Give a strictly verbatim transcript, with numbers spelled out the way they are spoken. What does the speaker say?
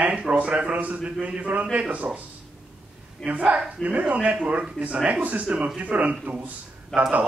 And cross-references between different data sources. In fact, Mimirium Network is an ecosystem of different tools that allow